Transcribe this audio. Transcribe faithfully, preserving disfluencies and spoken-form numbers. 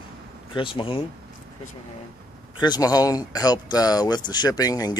Chris Mahone? Chris Mahone. Chris Mahone helped uh, with the shipping and